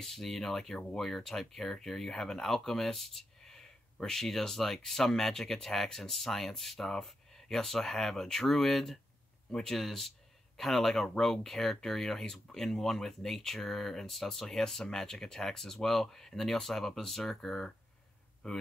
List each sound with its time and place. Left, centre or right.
0.0 s speech: centre